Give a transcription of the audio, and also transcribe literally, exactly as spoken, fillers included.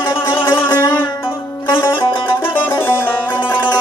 (no speech)